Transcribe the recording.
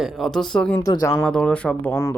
অথচ কিন্তু জানলা দরজা সব বন্ধ।